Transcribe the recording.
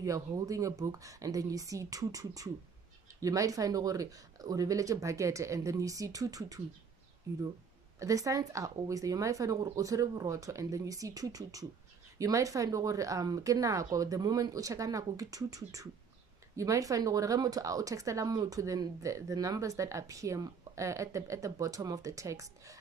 You are holding a book and then you see 222. You might find gore o lebeletše bucket and then you see 222. The signs are always there. You might find gore o tshwere borotho and then you see 222. You might find gore ke nako, the moment o checka nako ke 222. You might find gore ge motho o textela motho, then the numbers that appear at the bottom of the text.